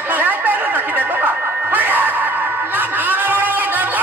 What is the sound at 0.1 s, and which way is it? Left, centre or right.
Music, right.